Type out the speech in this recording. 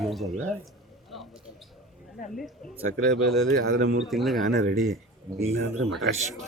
ಸಕ್ಕರೆ ಬೈಲಲ್ಲಿ ಆದರೆ 3 ತಿಂಗಳಿಗೆ ಆನೆ ರೆಡಿ, ಇಲ್ಲ ಅಂದರೆ ಮಟಾಶ್.